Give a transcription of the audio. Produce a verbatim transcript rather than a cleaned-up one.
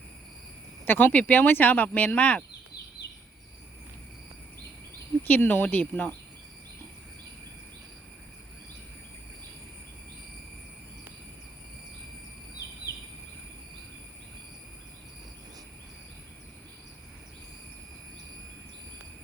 แต่ของปีเปียวเมื่อเช้าแบบเหม็นมาก กินหนูดิบเนาะ